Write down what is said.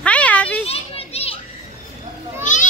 Hi, Abby.